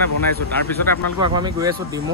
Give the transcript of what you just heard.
বনাইছোঁ। তাৰপিছতে আপোনালোকক আকৌ আমি গৈ আছোঁ ডিমৌ।